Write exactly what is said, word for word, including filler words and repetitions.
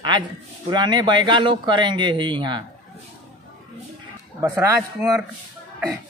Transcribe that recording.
आज पुराने बैगा लोग करेंगे ही यहाँ। बसराज कुंवर।